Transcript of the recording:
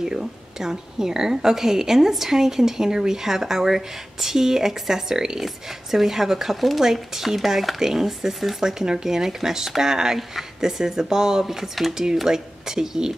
You down here. Okay, in this tiny container we have our tea accessories. So we have a couple like tea bag things. This is like an organic mesh bag. This is a ball because we do like to yeet.